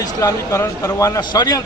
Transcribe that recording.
ઇસ્લામીકરણ કરવાના ષડયંત્ર.